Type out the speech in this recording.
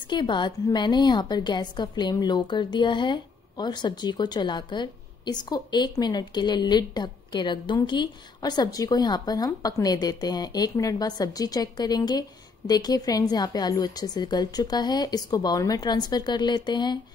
इसके बाद मैंने यहाँ पर गैस का फ्लेम लो कर दिया है और सब्जी को चलाकर इसको 1 मिनट के लिए लिड ढक के रख दूंगी और सब्जी को यहाँ पर हम पकने देते हैं। 1 मिनट बाद सब्जी चेक करेंगे। देखिए फ्रेंड्स, यहाँ पे आलू अच्छे से गल चुका है। इसको बाउल में ट्रांसफ़र कर लेते हैं।